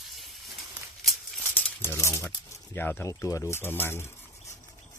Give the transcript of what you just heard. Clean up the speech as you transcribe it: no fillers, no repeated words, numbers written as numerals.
เดี๋ยวลองวัดยาวทั้งตัวดูประมาณ